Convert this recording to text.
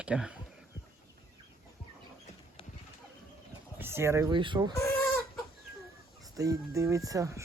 Серий вийшов. Стоїть, дивиться.